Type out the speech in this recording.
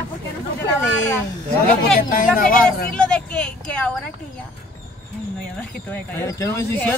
¿Por qué no soy de la barra? Solo porque está en la barra. Yo quería decirlo de que ahora que ya. Ay, no, ya no es que te voy a caer. Yo no me.